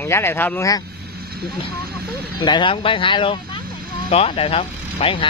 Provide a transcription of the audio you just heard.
Giá đài thơm luôn ha. Đài thơm cũng 72 luôn. Có đài thơm 72.